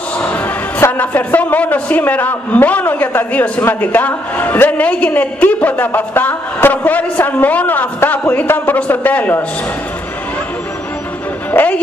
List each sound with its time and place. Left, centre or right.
0.2 s a man's voice: left
11.5 s speech: centre